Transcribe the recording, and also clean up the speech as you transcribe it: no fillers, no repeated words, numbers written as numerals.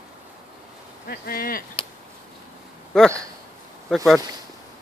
Look. Look, bud.